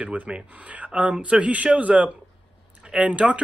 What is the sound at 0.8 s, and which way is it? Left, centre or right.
Speech, right.